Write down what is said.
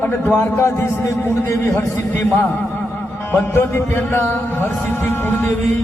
અને દ્વારકાધીશની કુળદેવી હરસિદ્ધિ માં, બધોથી પહેલા હરસિદ્ધિ કુળદેવી.